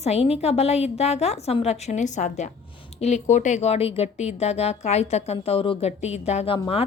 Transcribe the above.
ಸೈನಿಕ ಬಲ ಇದ್ದಾಗ ಸಂರಕ್ಷಣೆ ಸಾಧ್ಯ. ಇಲ್ಲಿ ಕೋಟೆ ಗೋಡೆ ಗಟ್ಟಿ ಇದ್ದಾಗ, ಕಾಯ್ತಕ್ಕಂಥವ್ರು ಗಟ್ಟಿ ಇದ್ದಾಗ ಮಾತ್ರ.